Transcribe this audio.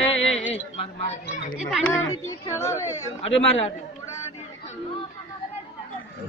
ମାର ମାର, ଆଉ ଟିକେ ମାର, ଆଉ ଟିକେ।